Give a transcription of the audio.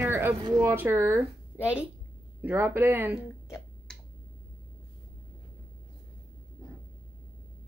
Of water. Ready? Drop it in. Go.